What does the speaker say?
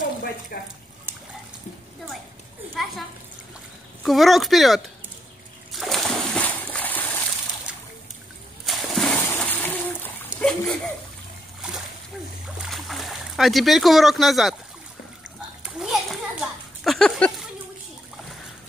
Бомбочка. Давай. Хорошо. Кувырок вперед. А теперь кувырок назад. Нет, не назад.